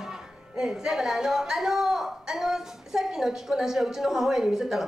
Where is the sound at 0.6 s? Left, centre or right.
Centre.